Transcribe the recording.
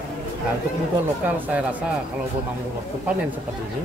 Nah, untuk kebutuhan lokal saya rasa kalau memang waktu panen seperti ini.